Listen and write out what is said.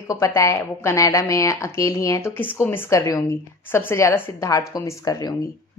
को पता है वो कनाडा में है, अकेली हैं, तो किसको मिस कर रही होंगी? सबसे ज्यादा सिद्धार्थ को मिस कर रही होंगी।